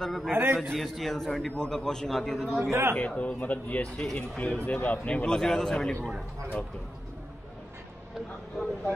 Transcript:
रुपये प्लेट है, GST है तो 74 का कॉस्टिंग आती है, तो जो भी। ओके, तो मतलब GST inclusive आपने वो इंक्लूसिव है तो 74 है। ओके।